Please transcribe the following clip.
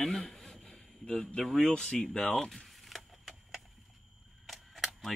The real seat belt, like